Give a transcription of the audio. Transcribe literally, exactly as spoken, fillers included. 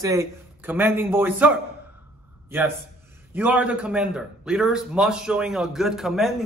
Say, commanding voice, sir. Yes, you are the commander. Leaders must showing a good commanding.